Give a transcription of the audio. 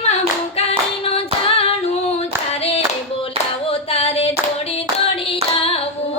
હું કાંઈ નો જાણું, જ્યારે બોલાવો તારે દોડી દોડી આવું.